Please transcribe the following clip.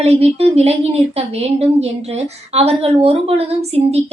விட்டு விலகி நிற்க வேண்டும் என்று அவர்கள் ஒருபொழுதும் சிந்திக்க.